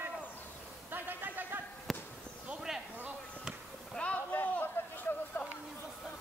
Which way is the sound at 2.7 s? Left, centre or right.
Centre.